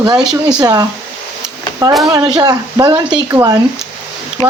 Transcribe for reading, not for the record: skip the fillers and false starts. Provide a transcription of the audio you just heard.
Guys, yung isa, parang ano siya, buy one take one.